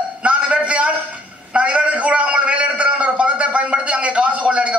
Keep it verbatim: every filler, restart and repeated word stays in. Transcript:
நான் இவற்றையால் நான் இவருக்கு கூட அவங்களை வேலை எடுத்துறேன் ஒரு பதத்தை பயன்படுத்தி அங்கே காசு கொள்ளையடிக்க.